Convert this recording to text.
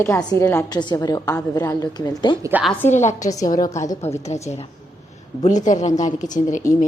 ఆ serial actress ఎవరో ఆ వివరాల్లోకి వెళ్తే, ఇక ఆ సీరియల్ యాక్ట్రెస్ ఎవరో కాదు, పవిత్ర జయరాం. బుల్లితెర రంగానికి చెందిన ఈమె.